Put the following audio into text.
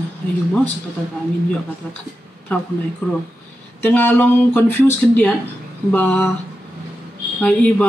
Aïu mo, sa kata ka ngin ïoh kata ka 89 klur. Te nga long confuse khyndiat ba nga i ba.